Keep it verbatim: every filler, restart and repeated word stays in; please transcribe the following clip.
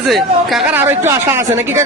কাকার আরো একটু আশা আছে নাকি? কাকা?